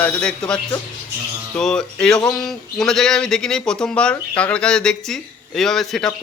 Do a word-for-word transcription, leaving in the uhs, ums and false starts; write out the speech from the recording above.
আছে, দেখতে পাচ্ছ। তো এইরকম কোনো জায়গায় আমি দেখিনি, প্রথমবার কাকার কাছে দেখছি এইভাবে সেট।